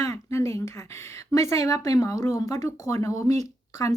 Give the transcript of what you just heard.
ากนั่นเองค่ะ ไม่ใช่ว่าไปเหมารวมว่าทุกคนโอ้โหมีความ